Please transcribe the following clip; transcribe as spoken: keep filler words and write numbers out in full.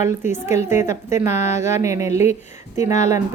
వాళ్ళు తీసుకెళ్తే తప్పితే నాగా నేను వెళ్ళి తినాలని.